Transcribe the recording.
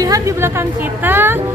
Lihat di belakang kita.